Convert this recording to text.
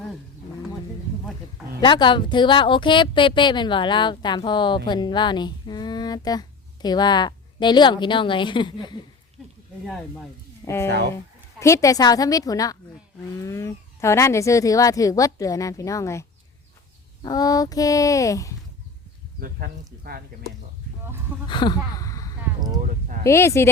แล้วก็ถือว่าโอเคเป๊ะๆแม่นบ่เราตามพ่อเพิ่นเว้านี่เตอถือว่าได้เรื่องพี่น้องเลย ง่ายไหม เออพิษแต่สาวทำมิตรผู้เนาะเท่านั้นเดี๋ยวซื้อถือว่าถือเบิดเหลือนั่นพี่น้องเลยโอเค รถคันสีฟ้านี่ก็แม่นบ่โอ้รถชา พี่สี